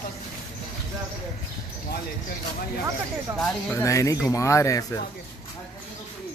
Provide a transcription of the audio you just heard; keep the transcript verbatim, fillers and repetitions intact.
यहाँ कटेगा। नहीं नहीं घुमा रहे हैं सर।